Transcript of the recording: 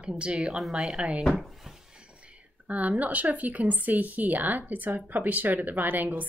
can do on my own. I'm not sure if you can see here, so I probably showed it at the right angle.